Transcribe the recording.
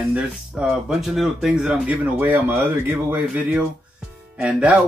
And there's a bunch of little things that I'm giving away on my other giveaway video. And that